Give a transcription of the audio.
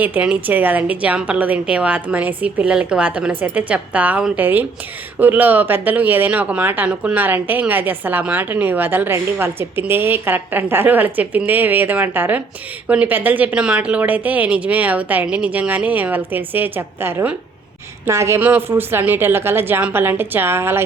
తిననిచ్చేది కాదండి. జాంపళ్ళు తింటే వాతం అనేసి, పిల్లలకి వాతం అనేసి అయితే చెప్తా ఉంటుంది. ఊర్లో పెద్దలు ఏదైనా ఒక మాట అనుకున్నారంటే ఇంకా అది అసలు ఆ మాటని వదలరండి. వాళ్ళు చెప్పిందే కరెక్ట్ అంటారు, వాళ్ళు చెప్పిందే వేదం అంటారు. కొన్ని పెద్దలు చెప్పిన మాటలు కూడా అయితే నిజమే అవుతాయండి. నిజంగానే వాళ్ళకి తెలిసే చెప్తారు. నాకేమో ఫ్రూట్స్ అన్నిటిలో కల్లా జాంపళ్ళు అంటే చాలా.